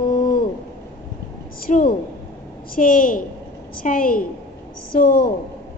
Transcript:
ஸ்ரு, சே, சை, so.